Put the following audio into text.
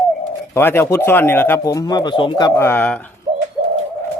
ก็ว่าจะเอาพุทธซ้อนนี่แหละครับผมมาผสมกับ